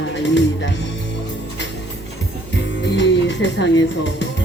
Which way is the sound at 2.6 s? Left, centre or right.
Left.